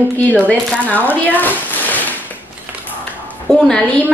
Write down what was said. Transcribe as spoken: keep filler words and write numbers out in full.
Un kilo de zanahoria, una lima.